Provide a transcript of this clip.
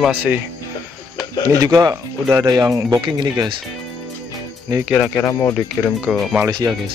Masih ini juga udah ada yang booking ini guys. Ini kira-kira mau dikirim ke Malaysia guys.